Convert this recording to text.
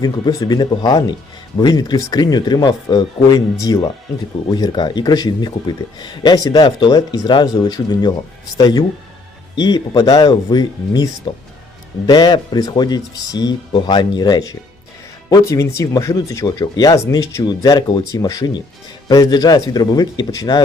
Він купив собі непоганий, бо він відкрив скриню і отримав coin діла, ну, типу, огірка. І, коротше, він зміг купити. Я сідаю в туалет і зразу лечу до нього. Встаю і попадаю в місто, де происходять всі погані речі. Потім він сів в машину, цей чувачок, я знищую дзеркало цій машині, перезаряджаю свій дробовик і починаю.